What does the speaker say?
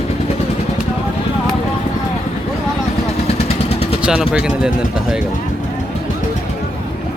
95 কিন্তু লেনদেনটা হয়ে গেল।